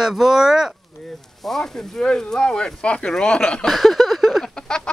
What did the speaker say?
That far out? Yeah. Fucking Jesus, that went fucking right up.